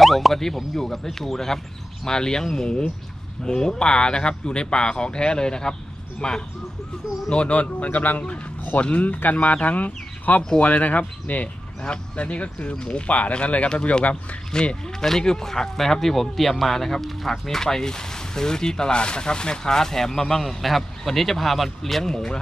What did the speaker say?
ครับผมวันนี้ผมอยู่กับน้าชูนะครับ มาเลี้ยงหมูป่านะครับ อยู่ในป่าของแท้เลยนะครับ มา โน่นโน่นมันกำลังขนกันมาทั้งครอบครัวเลยนะครับนี่นะครับ และนี่ก็คือหมูป่าทั้งนั้นเลยครับท่านผู้ชมครับ นี่และนี่คือผักนะครับที่ผมเตรียมมานะครับ ผักนี้ไปซื้อที่ตลาดนะครับ แม่ค้าแถมมามั่งนะครับ วันนี้จะพามาเลี้ยงหมูนะ